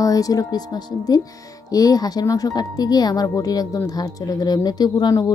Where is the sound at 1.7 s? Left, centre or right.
Left.